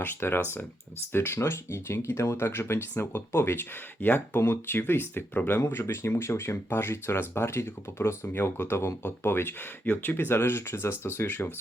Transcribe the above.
Masz teraz styczność i dzięki temu także będziesz znał odpowiedź, jak pomóc Ci wyjść z tych problemów, żebyś nie musiał się parzyć coraz bardziej, tylko po prostu miał gotową odpowiedź. I od Ciebie zależy, czy zastosujesz ją w